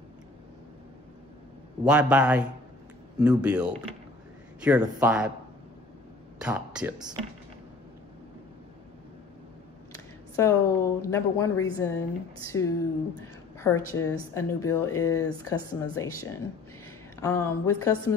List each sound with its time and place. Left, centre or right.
1.9 s speech: centre
6.4 s speech: centre
9.9 s speech: centre
17.2 s speech: centre